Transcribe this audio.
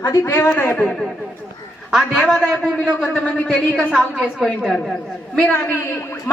అది దేవాదాయ భూమి. ఆ దేవాదాయ భూమిలో కొంతమంది తెలియక సాగు చేసుకుంటారు. మీరు అవి.